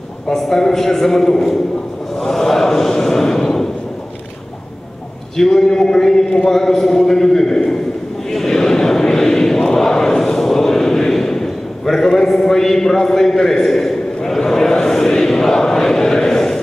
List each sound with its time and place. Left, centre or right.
0.4 s a man's voice: centre
2.2 s a sound: centre
5.4 s a man's voice: centre
8.3 s chant: centre